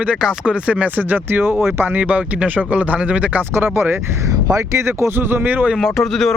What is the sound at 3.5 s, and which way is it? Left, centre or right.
Speech, right.